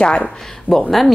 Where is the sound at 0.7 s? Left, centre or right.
Right.